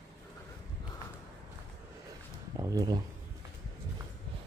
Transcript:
Đậu vô luôn.